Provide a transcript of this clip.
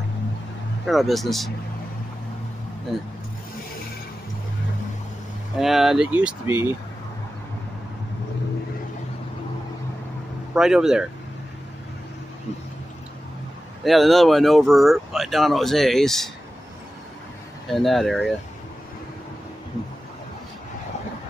They're out of business. And it used to be right over there. They had another one over by Don Jose's in that area.